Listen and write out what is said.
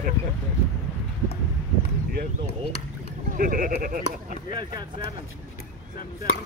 You have no hope. You guys got 7. 7-7.